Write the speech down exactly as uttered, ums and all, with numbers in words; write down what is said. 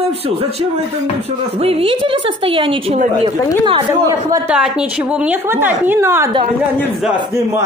Все, зачем вы это мне все рассказываете? Вы видели состояние человека? Не надо Всё. Мне хватать ничего, мне хватать не надо. Меня нельзя снимать.